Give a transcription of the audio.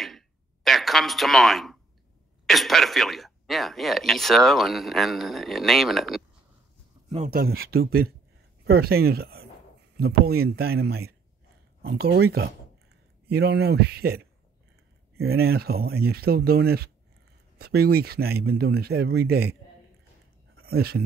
That comes to mind is pedophilia. Yeah, ESO and naming it. No, it doesn't, stupid. First thing is Napoleon Dynamite. Uncle Rico, you don't know shit. You're an asshole, and you're still doing this 3 weeks now. You've been doing this every day. Listen.